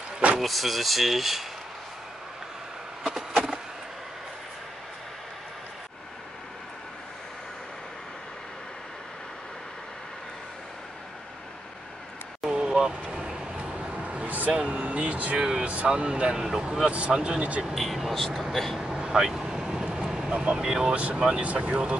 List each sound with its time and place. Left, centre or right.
0.4 s speech: centre
3.2 s a sound: centre
12.4 s vehicle: right
13.6 s a sound: right
13.9 s vehicle: right
15.3 s speech: centre
15.6 s speech: right
16.3 s speech: centre
17.4 s speech: right
17.7 s speech: centre
18.8 s vehicle: right
20.2 s speech: right
20.5 s speech: centre
20.9 s speech: right